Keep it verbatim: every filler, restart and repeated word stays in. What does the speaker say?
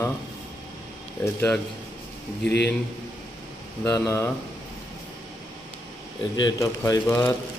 এটা গ্রিন দানা, এই যে এটা ফাইবার।